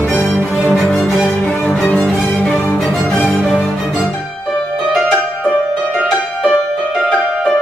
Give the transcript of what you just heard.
(no speech)